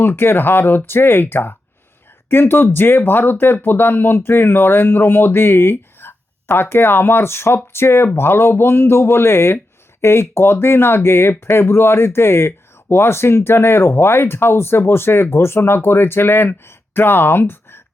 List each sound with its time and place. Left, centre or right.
0.0 s speech: left